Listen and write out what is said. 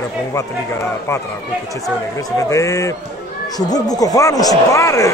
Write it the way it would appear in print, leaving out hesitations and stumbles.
Promovat în Liga 4 acum cu CSO Negrești, se vede Șubuc Bucovanu și bară!